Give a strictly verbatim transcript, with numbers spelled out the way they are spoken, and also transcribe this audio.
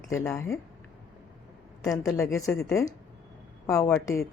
घेतलेला आहे. त्यानंतर लगेचच इथे पाववाटी.